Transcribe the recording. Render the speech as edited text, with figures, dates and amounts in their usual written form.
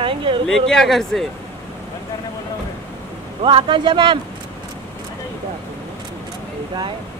लेके आ घर से. हो आकांक्षा मॅम. काय?